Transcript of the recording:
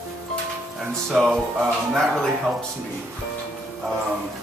And so that really helps me.